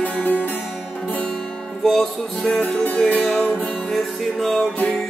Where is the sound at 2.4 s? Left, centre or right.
Left.